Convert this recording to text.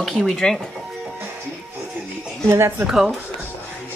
Kiwi drink. And then that's Nicole.